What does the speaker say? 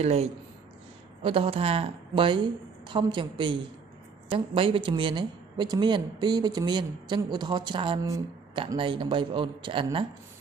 លេខឧទាហរណ៍ថា3ធំជាង2អញ្ចឹង3វិជ្ជមានទេវិជ្ជមាន2វិជ្ជមានអញ្ចឹងឧទាហរណ៍ច្រើនករណីដើម្បីបងប្អូនឆ្អិនណា។